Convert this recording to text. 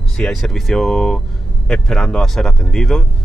Si hay servicio esperando a ser atendido.